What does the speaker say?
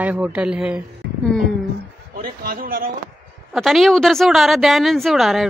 Hotel है। और एक कहाँ से उड़ा रहा होगा? पता नहीं, ये उधर से उड़ा रहा है, दयानंद से उड़ा रहा है।